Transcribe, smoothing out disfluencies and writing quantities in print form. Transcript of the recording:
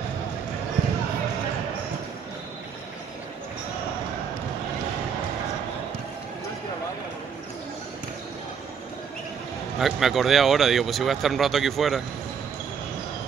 Me acordé ahora, digo, pues si voy a estar un rato aquí fuera.